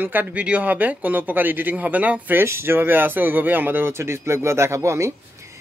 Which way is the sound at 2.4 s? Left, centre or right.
Right.